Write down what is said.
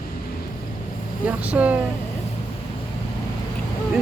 Yaxşı.